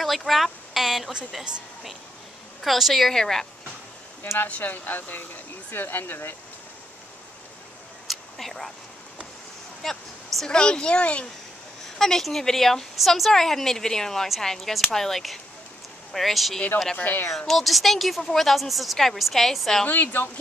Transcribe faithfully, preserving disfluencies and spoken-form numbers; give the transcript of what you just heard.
Like wrap, and it looks like this. Wait. Carla, show your hair wrap. You're not showing. Oh, there you go. You can see the end of it. A hair wrap. Yep. So What are you doing? I'm making a video. So I'm sorry I haven't made a video in a long time. You guys are probably like, where is she? They don't Whatever. care. Well, just thank you for four thousand subscribers, okay? So They really don't